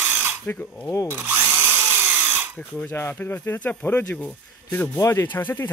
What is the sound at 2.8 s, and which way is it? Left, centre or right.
Speech, left.